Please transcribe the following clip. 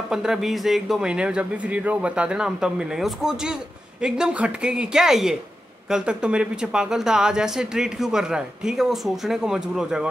15-20 1-2 महीने में जब भी फ्री रहो बता देना, हम तब मिलेंगे। उसको वो चीज़ एकदम खटकेगी, क्या है ये, कल तक तो मेरे पीछे पागल था, आज ऐसे ट्रीट क्यों कर रहा है, ठीक है, वो सोचने को मजबूर हो जाएगा।